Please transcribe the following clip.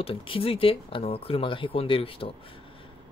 ことに気づいて、車がへこんでる人。